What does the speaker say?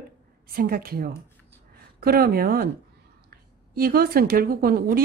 생각해요. 그러면 이것은 결국은 우리